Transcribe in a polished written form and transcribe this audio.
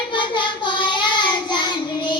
কথা কয়া যান রে।